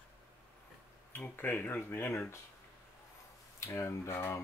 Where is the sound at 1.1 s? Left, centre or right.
Left.